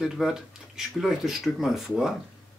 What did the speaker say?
Wird. Ich spiele euch das Stück mal vor.